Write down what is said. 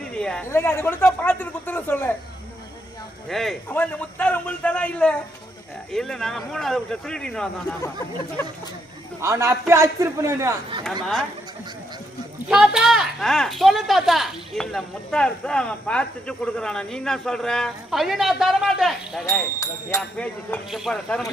இல்லைங்க, அது கொடுத்தா பார்த்துட்டு குத்துற சொல்ல. ஏய், அவன் இந்த முத்தாரம் உங்களுக்கு தானா இல்ல? இல்ல, நாங்க மூணாவது விட்ட திருடின்னு வந்தோம் நாம. அவனை அப்பயே அடிச்சிருப்பேன் நானு. ஆமா. தாத்தா. ஆ. சொல்லு தாத்தா. இந்த முத்தாரத்தை அவன் பார்த்துட்டு கொடுக்குறானா, நீ என்ன சொல்ற? ஐயோ, நான் தர மாட்டேன். டேய், என் பேச்சு சொல்லி தர.